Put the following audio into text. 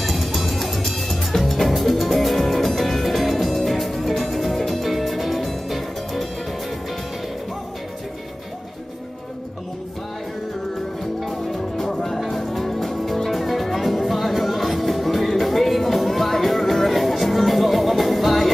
I'm on fire. All right. I'm on fire. Baby, baby, I'm on fire. Sure, I'm on fire.